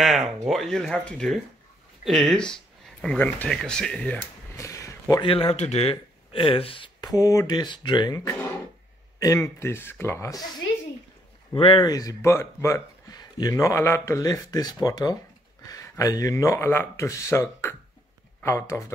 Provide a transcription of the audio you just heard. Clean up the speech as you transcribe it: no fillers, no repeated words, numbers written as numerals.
Now, what you'll have to do is, I'm going to take a seat here. What you'll have to do is pour this drink in this glass. That's easy. Very easy, but you're not allowed to lift this bottle and you're not allowed to suck out of the